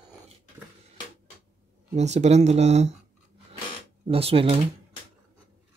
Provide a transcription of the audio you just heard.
Van separando la suela.